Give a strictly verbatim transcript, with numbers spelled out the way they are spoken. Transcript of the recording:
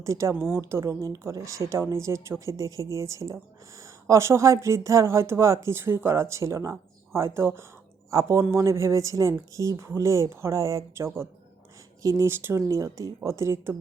প্রতিটা মুহূর্ত রঙিন করে, সেটাও নিজের চোখে দেখে গিয়েছিল। অসহায় বৃদ্ধার হয়তোবা কিছুই করার ছিল না। হয়তো আপন মনে ভেবেছিলেন, কি ভুলে ভরা এক জগৎ, কি নিষ্ঠুর নিয়তি, অতিরিক্ত।